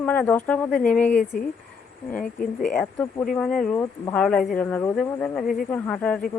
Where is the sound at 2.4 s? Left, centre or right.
Left.